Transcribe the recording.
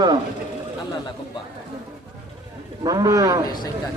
ಮುಂದೆ.